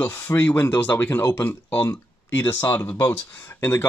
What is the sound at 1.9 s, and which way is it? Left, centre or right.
Speech, left.